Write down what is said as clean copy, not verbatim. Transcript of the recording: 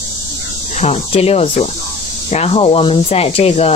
好，第六组，然后我们在这个。